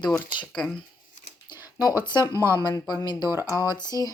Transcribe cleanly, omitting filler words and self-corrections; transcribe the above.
Помідорчики. Ну, оце мамин помідор, а оці.